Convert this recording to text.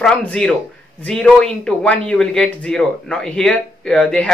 From 0. 0 into 1 you will get 0. Now here they